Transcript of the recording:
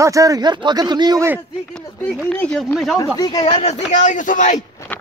चाह रहे हो यार, पागल तो नहीं हो गए? नहीं नहीं, मैं जाऊंगा। नजदीक है यार, नजदीक है यूसुफ भाई।